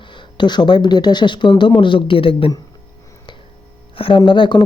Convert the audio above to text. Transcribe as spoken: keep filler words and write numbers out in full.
তো সবাই ভিডিওটা শেষ পর্যন্ত মনোযোগ দিয়ে দেখবেন। আর আপনারা এখনো